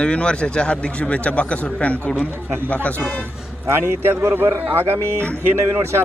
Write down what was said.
नवीन वर्षाच्या हार्दिक शुभेच्छा बकासूर फॅनकडून, बकासूर. आणि त्याचबरोबर आगामी हे नवीन वर्ष.